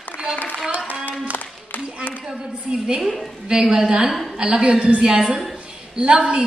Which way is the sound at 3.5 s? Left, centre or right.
Centre.